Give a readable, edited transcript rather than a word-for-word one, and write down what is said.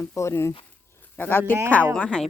ป่น แล้วก็เอาติ๊บข้าวมาให้